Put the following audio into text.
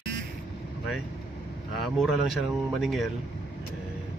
Okay? Mura lang siya ng maningil. Eh,